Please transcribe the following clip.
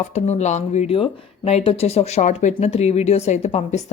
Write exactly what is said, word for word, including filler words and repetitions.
Afternoon long video, night వచ్చేసి ఒక short పెట్టిన త్రీ వీడియోస్ అయితే పంపిస్తాను.